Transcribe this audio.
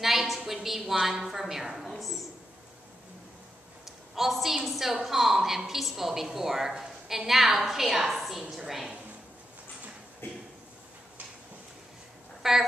Tonight would be one for miracles. All seemed so calm and peaceful before, and now chaos seemed to reign.